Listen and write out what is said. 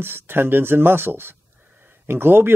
Tendons, and muscles. And globulins